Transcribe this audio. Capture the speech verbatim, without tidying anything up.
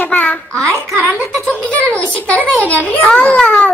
Acaba? Ay, karanlıkta çok güzel oluyor. Işıkları da yanıyor, biliyor musun? Allah.